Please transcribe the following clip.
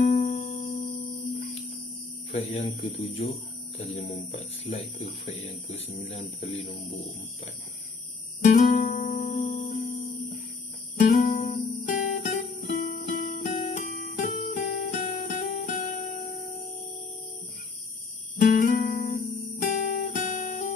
Fret yang ke-7, tali nombor 4, slide ke fret yang ke-9, tali nombor 4.